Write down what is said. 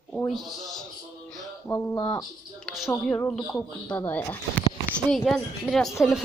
Oy. Vallahi çok yorulduk okulda da ya. Şuraya gel biraz telefon.